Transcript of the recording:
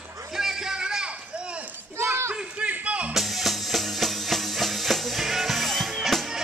Can I count it out? 1, 2, 3, 4.